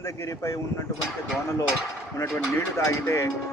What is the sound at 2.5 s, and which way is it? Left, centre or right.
Speech, left.